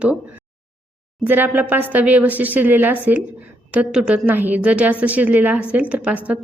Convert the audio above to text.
जर आपला पास्ता व्यवस्थित शिजलेला असेल तर तुटत नाही, जर जास्त शिजलेला असेल तर पास्ता.